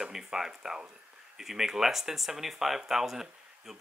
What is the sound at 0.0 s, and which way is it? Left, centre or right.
Speech, centre.